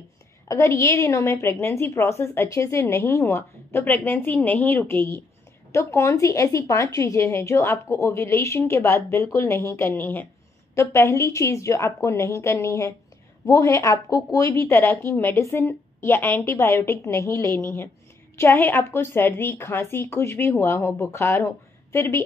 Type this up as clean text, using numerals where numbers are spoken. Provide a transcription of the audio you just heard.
अगर ये दिनों में प्रेगनेंसी प्रोसेस अच्छे से नहीं हुआ तो प्रेगनेंसी नहीं रुकेगी। तो कौन सी ऐसी 5 चीज़ें हैं जो आपको ओव्यूलेशन के बाद बिल्कुल नहीं करनी है? तो पहली चीज़ जो आपको नहीं करनी है वो है आपको कोई भी तरह की मेडिसिन या एंटीबायोटिक नहीं लेनी है। चाहे आपको सर्दी खांसी कुछ भी हुआ हो, बुखार हो, फिर भी।